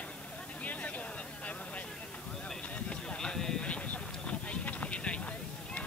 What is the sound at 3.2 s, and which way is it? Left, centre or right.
Clip-clop, centre.